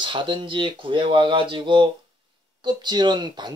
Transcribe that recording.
사든지 구해와 가지고 껍질은.